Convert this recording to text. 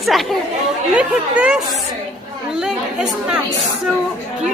Look at this. Look, isn't that so beautiful?